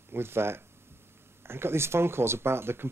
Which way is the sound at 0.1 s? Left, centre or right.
Right.